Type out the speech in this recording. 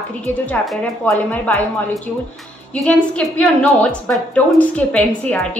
आखिरी के जो chapter है polymer biomolecule, you can skip your notes but don't skip NCERT.